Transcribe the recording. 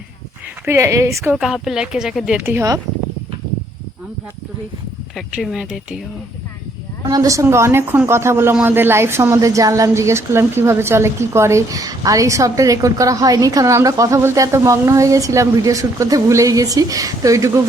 फिर इसको कहाँ पे लेके जाके देती हो आप? हम फैक्ट्री। फैक्ट्री में देती हो। ওনাদের সঙ্গে অনেকক্ষণ কথা বললাম, ওনাদের লাইফ সম্বন্ধে জানলাম, জিজ্ঞেস করলাম কিভাবে চলে, কি করে। আর এই সবটা রেকর্ড করা হয়নি, কারণ আমরা কথা বলতে এত মগ্ন হয়ে গেছিলাম, ভিডিও শ্যুট করতে ভুলেই গেছি। তো এইটুকু।